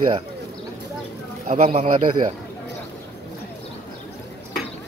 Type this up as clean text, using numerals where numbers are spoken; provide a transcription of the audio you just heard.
Ya. Abang Bangladesh ya?